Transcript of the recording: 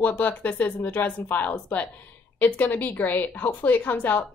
What book this is in the Dresden Files, but it's going to be great. Hopefully it comes out.